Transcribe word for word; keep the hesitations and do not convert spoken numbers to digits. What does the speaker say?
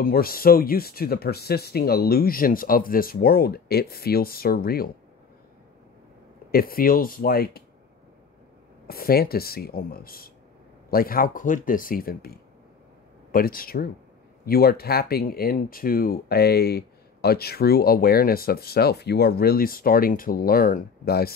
When we're so used to the persisting illusions of this world, it feels surreal. It feels like fantasy almost. Like, how could this even be? But it's true. You are tapping into a, a true awareness of self. You are really starting to learn thyself.